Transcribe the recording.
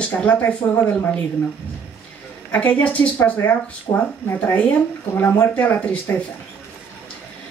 Escarlata y fuego del maligno. Aquellas chispas de ascua me atraían como la muerte a la tristeza.